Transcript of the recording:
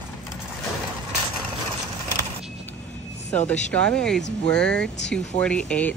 So the strawberries were $2.48.